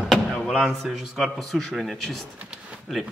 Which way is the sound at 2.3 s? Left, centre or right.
Centre.